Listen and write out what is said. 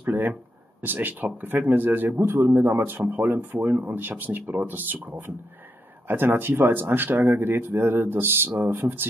Ist echt top. Gefällt mir sehr, sehr gut, wurde mir damals von Paul empfohlen und ich habe es nicht bereut, das zu kaufen. Alternative als Einsteigergerät wäre das 50